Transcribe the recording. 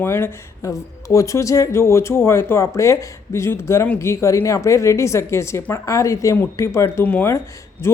મોયણ ઓછું છે. જો ઓછું હોય તો આપણે બીજું ગરમ ઘી કરીને આપણે રેડી શકીએ છીએ, પણ આ રીતે મુઠ્ઠી પડતું મોયણ. જો.